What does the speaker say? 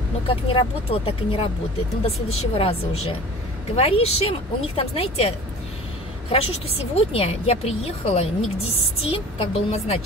Но как не работало, так и не работает. Ну, до следующего раза уже. Говоришь им, у них там, знаете, хорошо, что сегодня я приехала не к 10, как было назначено.